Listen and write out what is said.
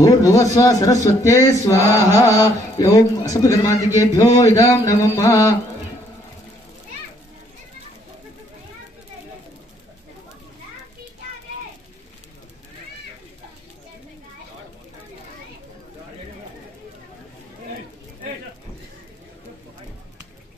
भूर्भुवस्व सरस्वत्यै स्वाहा। ओम सप्तकर्मान्तिकेभ्यो इदं नमः।